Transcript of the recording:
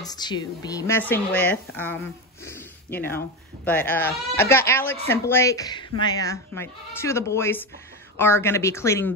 To be messing with, you know, but I've got Alex and Blake, my two of the boys are going to be cleaning.